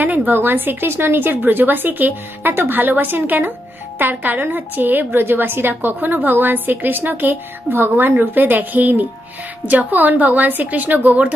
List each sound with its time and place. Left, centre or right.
0.0 s a woman's voice: right